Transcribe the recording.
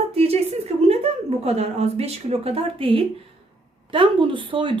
Diyeceksiniz ki bu neden bu kadar az? 5 kilo kadar değil. Ben bunu soydum.